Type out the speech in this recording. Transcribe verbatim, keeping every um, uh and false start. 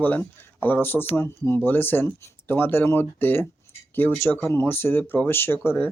বলেন, আল্লাহ রসুল সাল্লাম বলেছেন, তোমাদের মধ্যে কেউ যখন মসজিদে প্রবেশ করে।